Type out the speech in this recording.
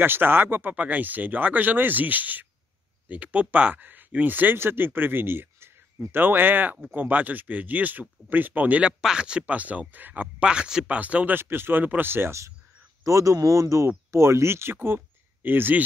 Gastar água para apagar incêndio. A água já não existe. Tem que poupar. E o incêndio você tem que prevenir. Então, o combate ao desperdício, o principal nele é a participação. A participação das pessoas no processo. Todo mundo político exige.